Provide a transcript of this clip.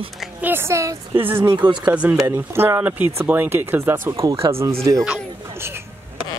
Yes, sir. This is Nico's cousin Benny. They're on a pizza blanket because that's what cool cousins do.